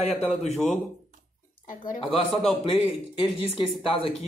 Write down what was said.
Aí a tela do jogo. Agora só dá o play. Ele disse que esse Tazo aqui